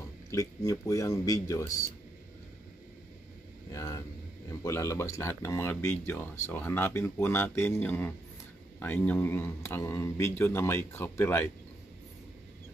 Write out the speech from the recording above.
Click nyo po yung videos. Yan. Yan po lalabas lahat ng mga video. So hanapin po natin ang video na may copyright.